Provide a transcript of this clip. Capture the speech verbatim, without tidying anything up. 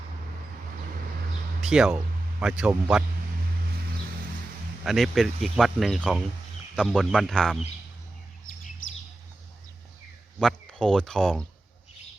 เที่ยวมาชมวัด อันนี้เป็นอีกวัดหนึ่งของตำบลบ้านทาม วัดโพทอง